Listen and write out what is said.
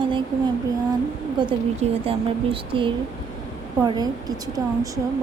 আলাইকুম এভরিওয়ান। গত ভিডিওতে আমরা বৃষ্টির পরে কিছুটা অংশ।